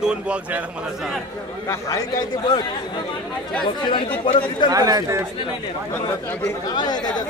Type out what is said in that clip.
दोन बॉक्स यायला मला सांग काय आहे काय ते बघ, बघशील आणि तू परत रिटर्न काय नाही ते. काय आहे त्याच्यात?